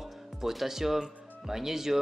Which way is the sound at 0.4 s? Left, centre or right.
Centre.